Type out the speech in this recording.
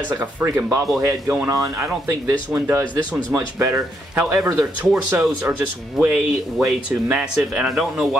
Like a freaking bobblehead going on. I don't think this one does. This one's much better. However, their torsos are just way, way too massive, and I don't know why.